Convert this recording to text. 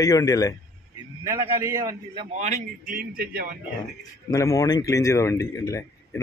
ഈ വണ്ടിയല്ലേ? ഇന്നലെ കലിയ വണ്ടിയില്ല, മോർണിംഗ് ക്ലീൻ ചെയ്ത വണ്ടി. ഇന്നലെ മോർണിംഗ് ക്ലീൻ ചെയ്ത വണ്ടി ഉണ്ടല്ലേ?